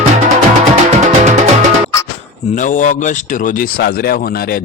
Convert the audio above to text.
9 August रोजी साजऱ्या होणाऱ्या.